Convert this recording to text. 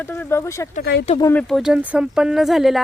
तुम्ही बघू शकता का इथं भूमिपूजन संपन्न झालेलं.